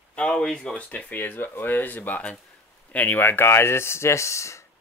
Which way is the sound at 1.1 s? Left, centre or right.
Left.